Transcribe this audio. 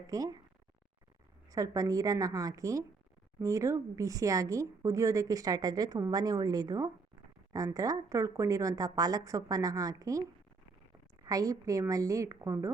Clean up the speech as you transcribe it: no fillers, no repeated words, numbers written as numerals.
ಸ್ವಲ್ಪ ನೀರನ್ನು ಹಾಕಿ, ನೀರು ಬಿಸಿಯಾಗಿ ಕುದಿಯೋದಕ್ಕೆ ಸ್ಟಾರ್ಟ್ ಆದರೆ ತುಂಬಾ ಒಳ್ಳೆಯದು. ನಂತರ ತೊಳ್ಕೊಂಡಿರುವಂಥ ಪಾಲಕ್ ಸೊಪ್ಪನ್ನು ಹಾಕಿ ಹೈ ಫ್ಲೇಮಲ್ಲಿ ಇಟ್ಕೊಂಡು.